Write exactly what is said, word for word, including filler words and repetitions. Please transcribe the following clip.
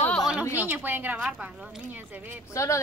O, o los niños pueden grabar, pa. Los niños se ve. Pues. Solo.